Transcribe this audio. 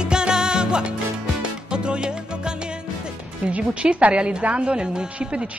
Il GVC sta realizzando nel municipio di